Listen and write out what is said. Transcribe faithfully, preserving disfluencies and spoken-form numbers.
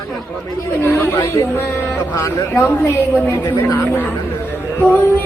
ที่วันนี้ให้หนูมา ร้องเพลงบนเวทีนี้นะคะ เพราะว่า